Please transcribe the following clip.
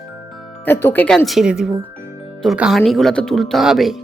তা তোকে কেন ছেড়ে দিব? তোর কাহানিগুলো তো তুলতে হবে।